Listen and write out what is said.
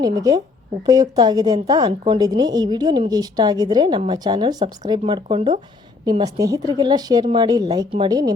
ನಿಮಗೆ ಉಪಯುಕ್ತ ಆಗಿದೆ ಅಂತ ಅಂದ್ಕೊಂಡಿದ್ದೀನಿ. ಈ ವಿಡಿಯೋ ನಿಮಗೆ ಇಷ್ಟ ಆಗಿದರೆ ನಮ್ಮ ಚಾನಲ್ ಸಬ್ಸ್ಕ್ರೈಬ್ ಮಾಡಿಕೊಂಡು ನಿಮ್ಮ ಸ್ನೇಹಿತರಿಗೆಲ್ಲ ಶೇರ್ ಮಾಡಿ, ಲೈಕ್ ಮಾಡಿ.